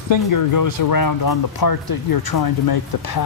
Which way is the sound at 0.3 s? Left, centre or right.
Left.